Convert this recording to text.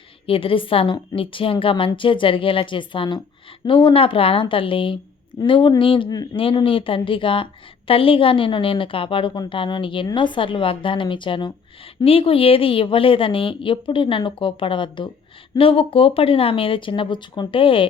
ఎదిరిస్తాను. నిశ్చయంగా మంచే జరిగేలా చేస్తాను. నువ్వు నా ప్రాణం తల్లి. నేను నీ తండ్రిగా, తల్లిగా నేను కాపాడుకుంటాను అని ఎన్నోసార్లు వాగ్దానం ఇచ్చాను. నీకు ఏది ఇవ్వలేదని ఎప్పుడు నన్ను కోప్పడవద్దు. నువ్వు కోప్పడి నా మీద చిన్నబుచ్చుకుంటే.